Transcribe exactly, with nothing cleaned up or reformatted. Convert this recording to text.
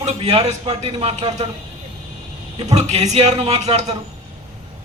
ఇప్పుడు బీఆర్ఎస్ పార్టీని మాట్లాడతాడు, ఇప్పుడు కేసీఆర్ను మాట్లాడతారు.